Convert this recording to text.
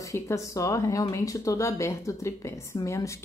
Fica só realmente todo aberto o tripé, menos que